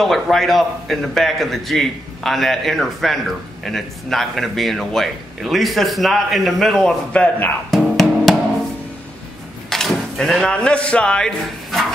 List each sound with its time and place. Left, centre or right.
0.0 s a man's voice: centre
7.7 s music: centre
9.7 s a sound: centre
10.5 s speech: centre